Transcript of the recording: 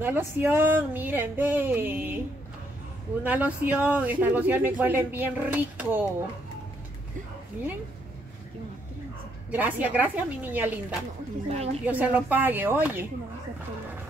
Una loción, miren, ve. Una loción, estas lociones huelen bien rico. Miren. Gracias, gracias, mi niña linda. Dios se lo pague, oye.